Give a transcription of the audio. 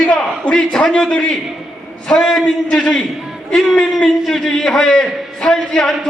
우리가 우리 자녀들이 사회민주주의, 인민민주주의 하에 살지 않도록.